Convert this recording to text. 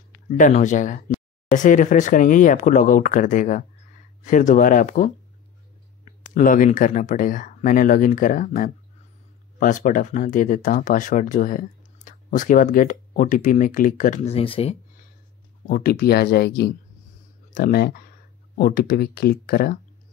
Done हो जाएगा। जैसे ही रिफ़्रेश करेंगे ये आपको लॉग आउट कर देगा, फिर दोबारा आपको लॉगिन करना पड़ेगा। मैंने लॉगिन करा, मैं पासवर्ड अपना दे देता हूँ, पासवर्ड जो है। उसके बाद गेट OTP में क्लिक करने से OTP आ जाएगी। तो मैं OTP पे क्लिक करा।